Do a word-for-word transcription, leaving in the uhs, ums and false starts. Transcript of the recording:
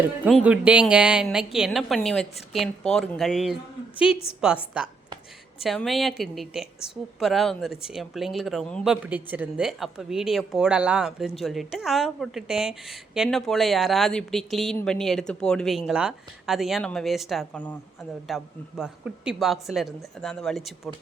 இருக்கும் குட் டேங்க. இன்னைக்கு என்ன பண்ணி வச்சுருக்கேன்னு பாருங்கள். சீட்ஸ் பாஸ்தா செம்மையாக கிண்டிட்டேன், சூப்பராக வந்துருச்சு. என் பிள்ளைங்களுக்கு ரொம்ப பிடிச்சிருந்து அப்போ வீடியோ போடலாம் அப்படின்னு சொல்லிட்டு ஆ போட்டுட்டேன். என்ன போல் யாராவது இப்படி க்ளீன் பண்ணி எடுத்து போடுவீங்களா? அதை ஏன் நம்ம வேஸ்ட் ஆக்கணும்? அந்த டப் குட்டி பாக்ஸில் இருந்து அதான் அந்த வலிச்சு போட்டு.